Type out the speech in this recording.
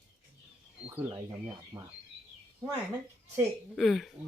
มันคือไหลหยาบๆมา ห่วย มันเสง